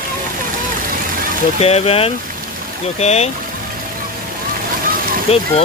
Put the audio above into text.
You okay, Evan? You okay? Good boy.